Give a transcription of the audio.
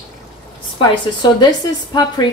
Spices. So this is paprika.